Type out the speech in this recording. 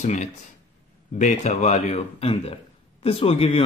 Beta value in there. This will give you